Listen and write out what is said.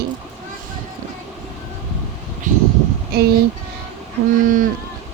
এই।